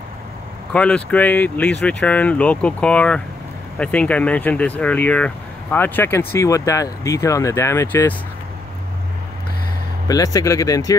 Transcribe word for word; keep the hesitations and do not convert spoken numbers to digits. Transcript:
Car looks great, lease return, local car. I think I mentioned this earlier. I'll check and see what that detail on the damage is. But let's take a look at the interior.